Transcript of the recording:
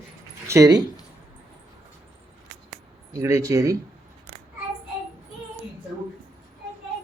Cherry, इकडे cherry.